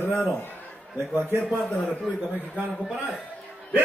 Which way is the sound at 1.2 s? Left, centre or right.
Right.